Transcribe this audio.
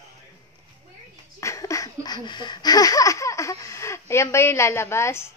Ayan ba yung lalabas?